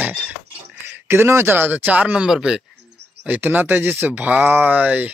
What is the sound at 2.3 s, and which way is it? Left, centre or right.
Speech, centre.